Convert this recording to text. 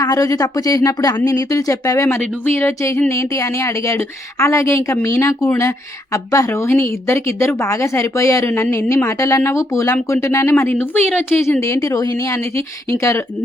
ఆ రోజు తప్పు చేసినప్పుడు అన్ని నీతులు చెప్పావే, మరి నువ్వు ఈరోజు చేసింది ఏంటి అని అడిగాడు. అలాగే ఇంకా మీనా కూడా, అబ్బా రోహిణి ఇద్దరికిద్దరు బాగా సరిపోయారు, నన్ను ఎన్ని మాటలు అన్నావు, పూలు అమ్ముకుంటున్నాను, మరి నువ్వు ఈరోజు చేసింది ఏంటి రోహిణి అనేసి ఇంకా.